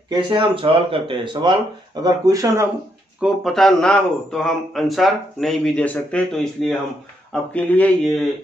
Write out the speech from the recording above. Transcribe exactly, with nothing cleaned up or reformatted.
कैसे हम सवाल करते हैं। सवाल अगर क्वेश्चन हमको पता ना हो तो हम आंसर नहीं भी दे सकते, तो इसलिए हम आपके लिए ये।